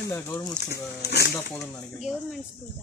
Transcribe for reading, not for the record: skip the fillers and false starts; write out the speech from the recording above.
இல்லை government school இருந்தால் போதும்னு நினைக்கிறீங்க? கவர்மெண்ட் ஸ்கூல் தான்.